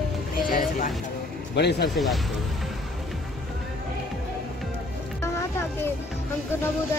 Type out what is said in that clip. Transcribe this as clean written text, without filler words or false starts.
बड़े सर से बात करो। कहा था कि हमको नवोदय।